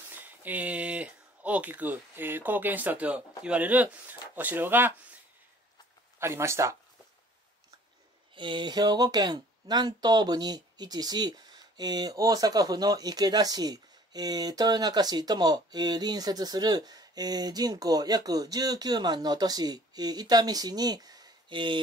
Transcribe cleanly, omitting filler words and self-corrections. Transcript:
大きく貢献したと言われるお城がありました。兵庫県南東部に位置し、大阪府の池田市、豊中市とも隣接する、人口約19万の都市、伊丹市に、